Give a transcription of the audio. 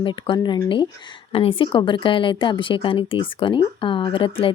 పెట్టుకొని రండి అనేసి కొబ్బరికాయలు అయితే అభిషేకానికి తీసుకొని అగరత్తులు.